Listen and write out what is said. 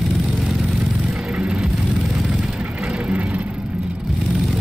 (no speech)